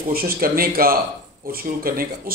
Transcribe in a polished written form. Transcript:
कोशिश करने का और शुरू करने का। उस।